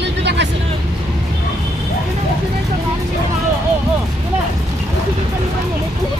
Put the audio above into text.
Nyo na kasi. Oo. Sige, palitan mo. May